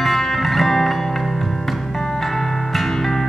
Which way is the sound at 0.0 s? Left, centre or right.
Centre.